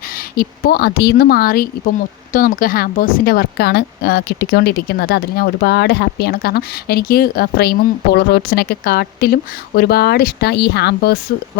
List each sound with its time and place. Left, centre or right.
0.1 s a woman's voice: left